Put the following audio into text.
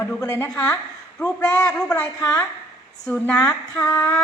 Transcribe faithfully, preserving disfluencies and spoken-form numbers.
มาดูกันเลยนะคะ รูปแรกรูปอะไรคะ สุนัขค่ะ